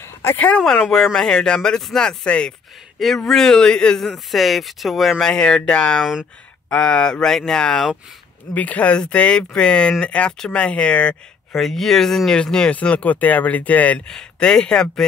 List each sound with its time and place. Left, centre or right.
0.0 s a sound: left
0.4 s speech: left
0.8 s speech: centre
4.0 s speech: centre
5.2 s speech: centre
8.5 s speech: left
11.5 s speech: centre; by 14.0 s left
14.0 s speech: centre